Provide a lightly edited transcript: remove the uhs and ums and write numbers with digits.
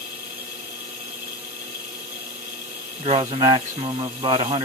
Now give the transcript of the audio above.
Draws a maximum of about 100.